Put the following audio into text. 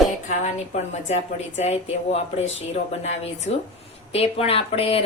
ખાવાની પણ મજા પડી જાય તેવો આપણે શીરો બનાવીશું. તે પણ આપણે.